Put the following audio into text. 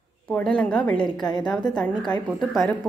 புடலங்காய், வெள்ளரிக்காய் ஏதாவது தண்ணி காய் போட்டு பருப்பு.